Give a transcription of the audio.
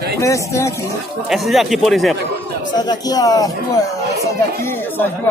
Preço tem aqui. Essas daqui, por exemplo. Essa daqui, as duas, essa daqui, essas duas.